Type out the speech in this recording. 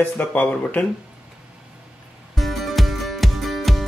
Press the power button.